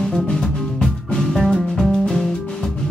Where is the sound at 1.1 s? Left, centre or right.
Centre.